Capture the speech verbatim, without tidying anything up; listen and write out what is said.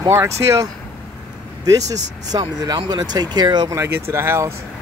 Marks here. This is something that I'm gonna take care of when I get to the house.